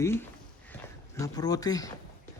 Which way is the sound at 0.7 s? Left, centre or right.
Centre.